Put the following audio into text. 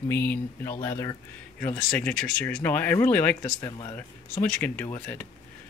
Mean, you know, leather, you know, the signature series. No, I really like this thin leather. So much you can do with it.